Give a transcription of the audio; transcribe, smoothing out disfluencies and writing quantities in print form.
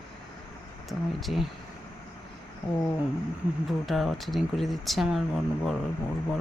তো ওই যে ও ভ্রুটা থ্রেডিং করে দিচ্ছে আমার বড়।